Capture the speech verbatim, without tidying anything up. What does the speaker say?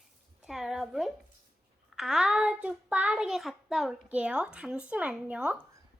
자, 여러분. 아주 빠르게 갔다 올게요. 잠시만요.